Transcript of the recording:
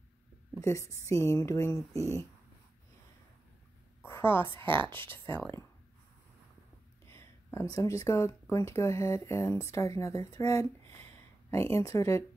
this seam, doing the cross-hatched felling. So I'm just going to go ahead and start another thread. I insert it.